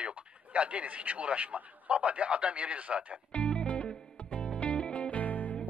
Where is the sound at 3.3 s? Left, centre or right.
Left.